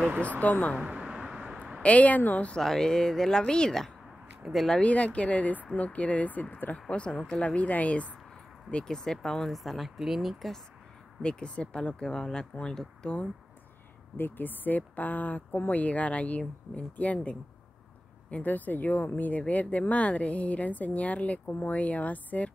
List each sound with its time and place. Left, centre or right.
0.2 s speech: left
0.8 s a sound: centre
1.8 s speech: left
2.5 s speech: centre
4.5 s speech: centre
4.7 s speech: left; by 10.6 s centre
11.2 s speech: centre
14.1 s speech: left